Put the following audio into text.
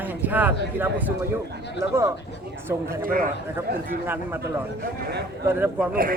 แห่งชาติกีฬาผู้สูงอายุ แล้วก็ส่งแข่งกันตลอดนะครับเป็นทีมงานมาตลอด ก็ได้รับความร่วมมือ